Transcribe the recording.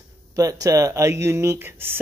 But a unique